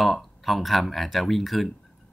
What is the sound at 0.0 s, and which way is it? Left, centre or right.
Speech, centre.